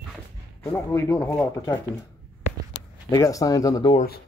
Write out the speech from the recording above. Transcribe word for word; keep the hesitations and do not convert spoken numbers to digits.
They're not really doing a whole lot of protecting. They got signs on the doors.